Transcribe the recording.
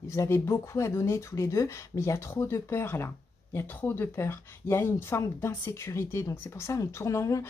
Vous avez beaucoup à donner tous les deux, mais il y a trop de peur là. Il y a trop de peur. Il y a une forme d'insécurité. Donc, c'est pour ça qu'on tourne en rond.